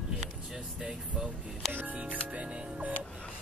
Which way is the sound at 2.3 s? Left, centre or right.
Right.